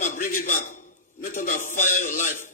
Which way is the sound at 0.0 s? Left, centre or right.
Left.